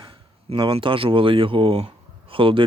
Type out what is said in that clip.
Навантажували його холодильником.